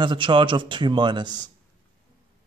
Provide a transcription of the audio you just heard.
Has a charge of 2 minus.